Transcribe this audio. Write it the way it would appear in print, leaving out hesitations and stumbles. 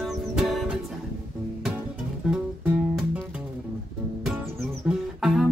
From time to time.